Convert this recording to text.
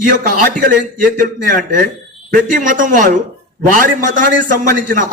ఈ యొక్క ఆర్టికల్ ఏం తెలుపుతుంది అంటే ప్రతి మతం వారు వారి మతానికి సంబంధించిన